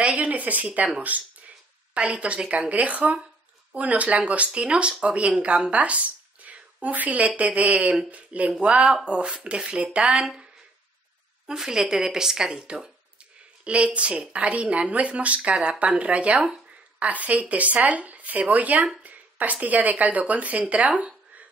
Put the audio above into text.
Para ello necesitamos palitos de cangrejo, unos langostinos o bien gambas, un filete de lengua o de fletán, un filete de pescadito, leche, harina, nuez moscada, pan rallado, aceite, sal, cebolla, pastilla de caldo concentrado,